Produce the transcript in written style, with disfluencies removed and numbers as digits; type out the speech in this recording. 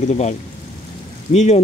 Mordowali. Milion.